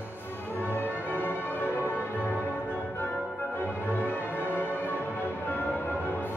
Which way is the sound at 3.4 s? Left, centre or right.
Left.